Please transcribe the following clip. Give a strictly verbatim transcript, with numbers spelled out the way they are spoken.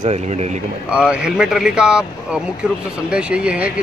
Helmet rally का helmet rally का मुख्य रूप से संदेश यही है कि।